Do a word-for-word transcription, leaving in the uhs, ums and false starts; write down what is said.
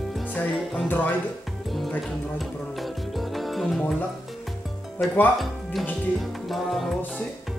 Se hai Android, un vecchio Android però non, non molla. Vai qua, digiti Malossi.